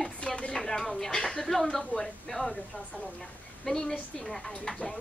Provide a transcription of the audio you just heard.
Utseende lurar många, det blonda håret med ögonfransar långa. Men innerst inne är du.